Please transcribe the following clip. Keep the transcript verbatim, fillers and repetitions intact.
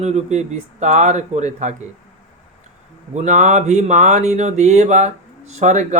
রূপে বিস্তার করে থাকে। গুণাভিমানিন দেবা স্বর্গা।